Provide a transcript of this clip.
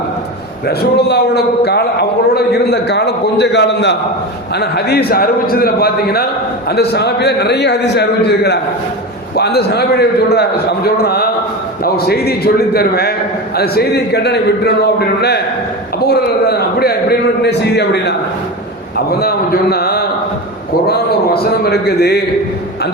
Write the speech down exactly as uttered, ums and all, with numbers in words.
ரசூலுல்லாவோட காலம், அவங்களோட இருந்த காலம் கொஞ்ச காலம்தான். ஆனா ஹதீஸ் அறிவிச்சதுல பாத்தீங்கன்னா அந்த சஹாபில நிறைய ஹதீஸ் அறிவிச்சிருக்கிறாங்க. இப்போ அந்த சஹாபியை சொல்ற, அவன் சொல்றான், நான் ஒரு செய்தியை சொல்லி தருவேன், அந்த செய்தியை கேட்டால் நீ விட்டுறணும் அப்படின்னு. அப்போ ஒரு அப்படியா, எப்படி என்ன செய்தி அப்படின்னா, அப்பதான் அவன் சொன்னான், குர்ஆன் ஒரு வசனம் இருக்குது. அந்த